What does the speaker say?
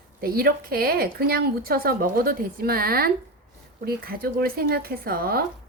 네, 이렇게 그냥 무쳐서 먹어도 되지만 우리 가족을 생각해서.